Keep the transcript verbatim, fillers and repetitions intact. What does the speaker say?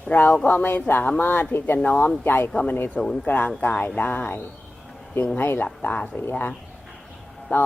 เราก็ไม่สามารถที่จะน้อมใจเข้ามาในศูนย์กลางกายได้ จึงให้หลับตาเสีย